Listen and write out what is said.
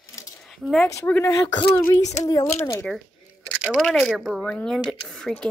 Next, we're gonna have Clarice and the Eliminator. Eliminator brand freaking.